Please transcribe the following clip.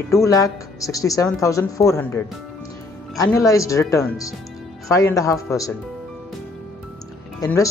2,67,400. Annualized returns 5.5%. Invest.